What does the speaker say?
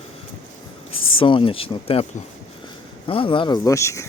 Сонячно, тепло. А зараз дощик.